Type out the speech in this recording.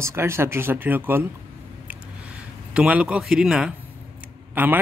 নমস্কাৰ ছাত্ৰ ছাত্ৰীসকল, তোমালোকক সিদিনা আমাৰ।